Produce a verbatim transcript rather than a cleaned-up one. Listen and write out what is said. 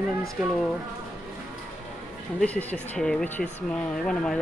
Mums Galore. And this is just here, which is my one of my